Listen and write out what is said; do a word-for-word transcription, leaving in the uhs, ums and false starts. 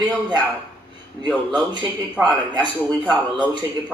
Build out your low ticket product. That's what we call a low ticket product.